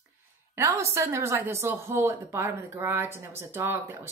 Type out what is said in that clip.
And all of a sudden there was like this little hole at the bottom of the garage, and there was a dog that was